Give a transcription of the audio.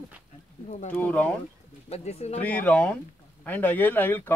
Two round, But this is not three round, and again I will come.